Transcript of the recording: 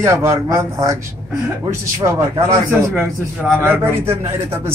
يا برك ما نضحكش. واش تشفى برك على واش تشفى؟ على بالي انت من عائلة تاع.